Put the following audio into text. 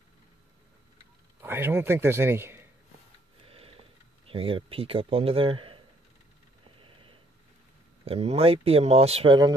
I don't think there's any. Can we get a peek up under there? There might be a MOSFET under